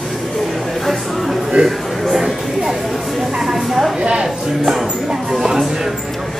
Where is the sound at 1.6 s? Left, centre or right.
Centre.